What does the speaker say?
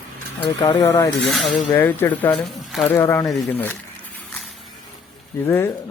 അത് കറുകറായിരിക്കും. അത് വേവിച്ചെടുത്താലും കറുകറാണ് ഇരിക്കുന്നത്. ഇത്.